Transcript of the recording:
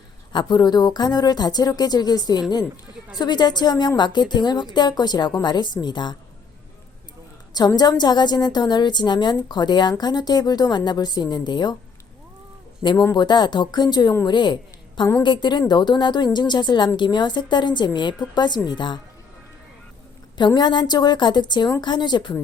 앞으로도 카누를 다채롭게 즐길 수 있는 소비자 체험형 마케팅을 확대할 것이라고 말했습니다. 점점 작아지는 터널을 지나면 거대한 카누 테이블도 만나볼 수 있는데요. 내 몸보다 더 큰 조형물에 방문객들은 너도 나도 인증샷을 남기며 색다른 재미에 푹 빠집니다. 벽면 한쪽을 가득 채운 카누 제품.